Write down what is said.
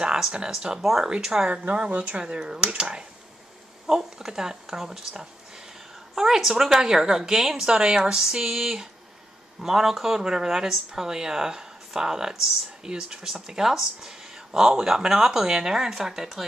Asking us to abort, retry, or ignore. We'll try the retry. Oh, look at that. Got a whole bunch of stuff. All right, so what do we got here? We got games.arc, monocode, whatever that is, probably a file that's used for something else. Well, we got Monopoly in there. In fact, I